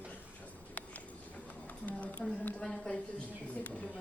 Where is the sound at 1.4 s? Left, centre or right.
Left.